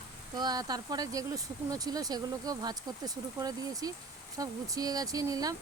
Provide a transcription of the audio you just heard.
তো তারপরে যেগুলো শুকনো ছিল সেগুলোকেও ভাঁজ করতে শুরু করে দিয়েছি, সব গুছিয়ে গাছিয়ে নিলাম।